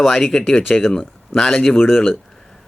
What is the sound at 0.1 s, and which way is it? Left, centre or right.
Speech, centre.